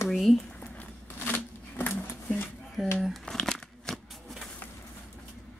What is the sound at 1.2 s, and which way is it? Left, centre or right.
Shuffling cards, left.